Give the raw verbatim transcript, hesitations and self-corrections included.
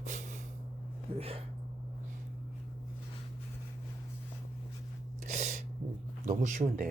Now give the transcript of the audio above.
너무 쉬운데.